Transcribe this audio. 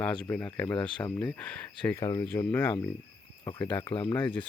আসবে না ক্যামেরার সামনে, সেই কারণের জন্য আমি ওকে ডাকলাম না। এই যে।